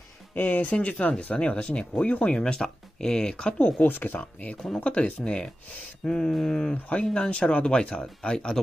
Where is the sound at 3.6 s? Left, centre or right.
Left.